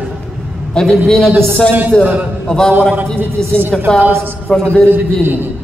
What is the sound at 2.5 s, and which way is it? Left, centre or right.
Speech, centre.